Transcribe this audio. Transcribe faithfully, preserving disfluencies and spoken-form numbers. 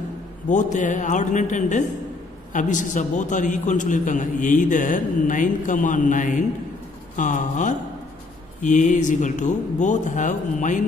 Both ordinate and abscissa both are equal சொல்லியிருக்காங்க. Either nine comma nine or A is equal to both have minus.